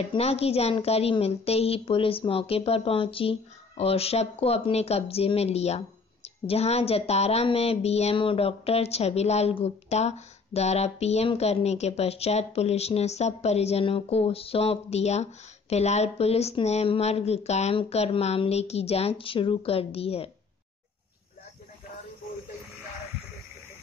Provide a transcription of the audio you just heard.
घटना की जानकारी मिलते ही पुलिस मौके पर पहुंची और शव को अपने कब्जे में लिया, जहां जतारा में बीएमओ डॉक्टर छविलाल गुप्ता द्वारा पीएम करने के पश्चात पुलिस ने सब परिजनों को सौंप दिया। फिलहाल पुलिस ने मर्ग कायम कर मामले की जांच शुरू कर दी है।